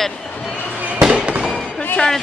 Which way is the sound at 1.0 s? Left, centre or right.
Right.